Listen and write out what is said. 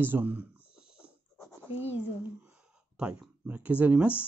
Reason. Reason. طيب، مركزة يا ريماس.